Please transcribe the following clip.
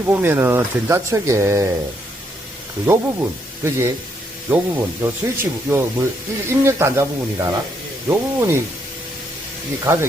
보면은 전자책에 요 부분, 그지? 요 부분, 요 스위치, 요 뭐, 입력 단자 부분이라나? 요 부분이 이게 가장.